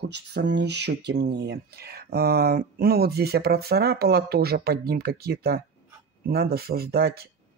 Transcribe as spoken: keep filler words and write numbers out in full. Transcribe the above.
Хочется мне еще темнее. А, ну вот здесь я процарапала, тоже под ним какие-то надо создать.